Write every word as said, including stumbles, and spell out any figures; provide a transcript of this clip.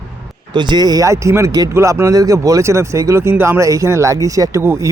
তো যে এআই থিমের গেটগুলো আপনাদেরকে বলেছিলাম, সেইগুলো কিন্তু আমরা এইখানে লাগিয়েছি। একটুকু।